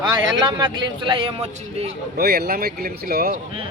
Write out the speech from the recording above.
Yellamma glimpse లో ఏమొచ్చింది? ఇప్పుడు ఎల్లమ్మ గ్లిమ్స్ లో.